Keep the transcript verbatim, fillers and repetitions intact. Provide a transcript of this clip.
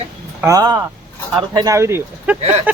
હા, સારું થઈને આવી રહ્યું.